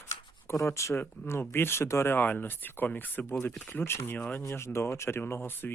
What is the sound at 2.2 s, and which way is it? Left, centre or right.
Speech, left.